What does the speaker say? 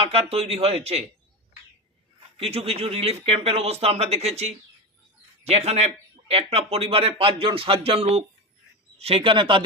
হাহাকার তৈরি হয়েছে। কিছু কিছু রিলিফ ক্যাম্পের অবস্থা আমরা দেখেছি, যেখানে একটা পরিবারে পাঁচজন সাতজন লোক, সেখানে তাদের।